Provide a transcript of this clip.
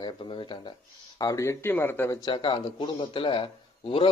எப்பவுமே வீட்டாண்ட. அப்படி எட்டி மரத்தை வச்சாக்கா அந்த குடும்பத்தில் உறவு.